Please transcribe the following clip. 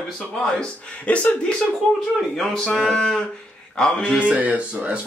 It's a vibe. It's a decent cool joint. You know what I'm saying? I mean, you say as